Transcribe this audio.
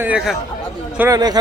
শোনেন।